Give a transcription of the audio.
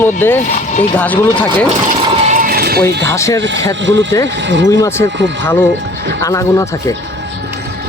মধ্যে এই ঘাসগুলো থাকে, ওই ঘাসের ক্ষেতগুলোতে রুই মাছের খুব ভালো আনাগোনা থাকে।